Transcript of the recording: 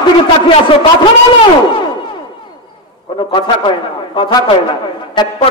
দিকে তাকিয়ে আছো, কথা বলো। কোনো কথা কয় না, কথা কয় না। এক।